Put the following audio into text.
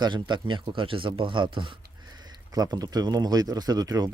Скажімо так, м'яко кажучи, забагато клапан. Тобто воно могло рости до 3.